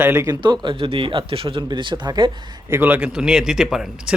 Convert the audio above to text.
চাইলে কিন্তু যদি আত্মীয় স্বজন বিদেশে থাকে এগুলো কিন্তু নিয়ে দিতে পারেন।